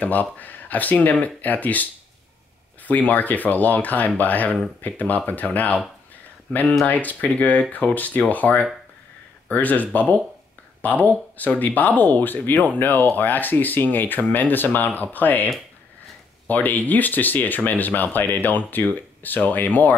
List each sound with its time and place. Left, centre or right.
0.0 s speech: left
6.9 s speech: left